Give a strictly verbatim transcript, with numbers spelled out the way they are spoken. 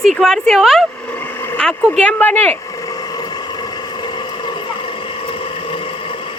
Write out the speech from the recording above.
શીખવાડશે હો, આખું કેમ બને.